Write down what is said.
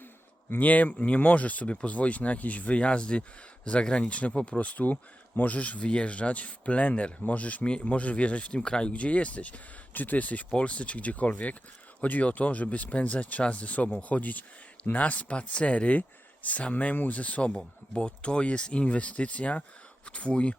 Nie możesz sobie pozwolić na jakieś wyjazdy zagraniczne, po prostu możesz wyjeżdżać w plener, możesz wyjeżdżać w tym kraju, gdzie jesteś. Czy to jesteś w Polsce, czy gdziekolwiek. Chodzi o to, żeby spędzać czas ze sobą, chodzić na spacery samemu ze sobą, bo to jest inwestycja w twój